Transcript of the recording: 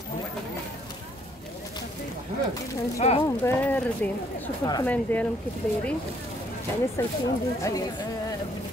هانتوما مبردين، شوفوا الكمام ديالهم كيف دايرين، يعني صيفيين بامتياز.